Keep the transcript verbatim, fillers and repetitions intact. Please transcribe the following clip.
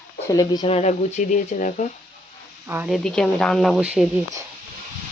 ছেলে বিছানাটা গুছিয়ে দিয়েছে দেখো, আর এদিকে আমি রান্না বসিয়ে দিয়েছি।